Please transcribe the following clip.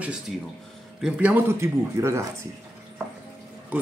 Cestino. Riempiamo tutti i buchi, ragazzi.